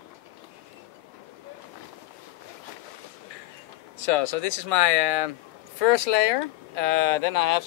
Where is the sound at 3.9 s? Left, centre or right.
Left.